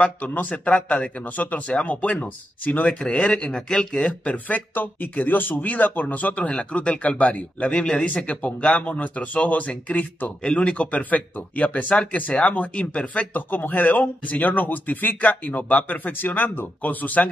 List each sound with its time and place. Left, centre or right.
0.0 s speech: left
2.9 s speech: centre; by 17.3 s left